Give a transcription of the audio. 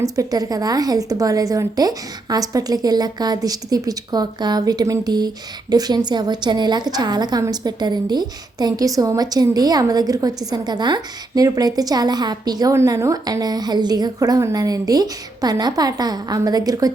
పెట్టారు కదా, హెల్త్ బాగాలేదు అంటే హాస్పిటల్కి వెళ్ళాక దిష్టి తీపించుకోక vitamin D deficiency అవ్వచ్చు అని ఇలాగ చాలా కామెంట్స్ పెట్టారండి. Thank you so much అండి. అమ్మ దగ్గరికి వచ్చేసాను కదా, నేను ఇప్పుడైతే చాలా హ్యాపీగా ఉన్నాను అండ్ హెల్తీగా కూడా ఉన్నానండి. పనా పాట అమ్మ దగ్గరికి.